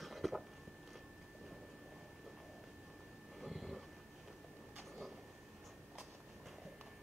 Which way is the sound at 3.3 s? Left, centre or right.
Centre.